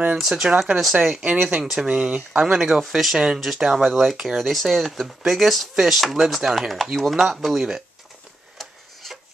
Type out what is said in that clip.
And since you're not going to say anything to me, I'm going to go fishing just down by the lake here. They say that the biggest fish lives down here. You will not believe it.